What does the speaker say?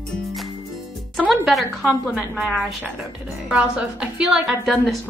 Someone better compliment my eyeshadow today. Or also, I feel like I've done this